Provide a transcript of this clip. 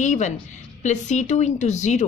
C1 plus C2 into 0.